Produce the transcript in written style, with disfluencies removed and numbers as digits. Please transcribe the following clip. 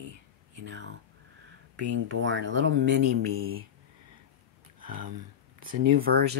You know, being born, a little mini me. It's a new version.